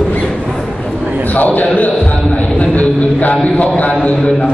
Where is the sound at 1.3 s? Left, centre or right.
Left.